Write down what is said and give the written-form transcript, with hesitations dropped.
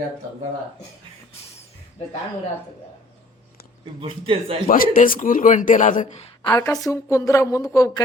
ಬೇಡ. ಫಸ್ಟೇ ಸ್ಕೂಲ್ಗೆ ಹೊಂಟಿಲ್ಲ ಅದು. ಅದಕ್ಕೆ ಸುಮ್ ಕುಂದ್ರ, ಮುಂದಕ್ಕೆ ಹೋಗಿ.